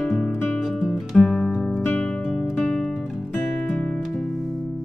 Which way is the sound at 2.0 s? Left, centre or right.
Centre.